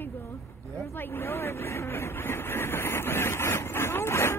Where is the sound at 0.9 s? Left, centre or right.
Left.